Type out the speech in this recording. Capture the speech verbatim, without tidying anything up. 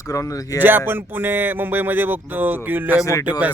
Ground जे आपण पुणे मुंबईमध्ये बघतो की लय मोठे.